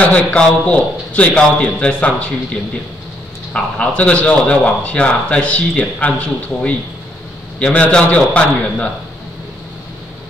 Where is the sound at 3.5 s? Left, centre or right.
Centre.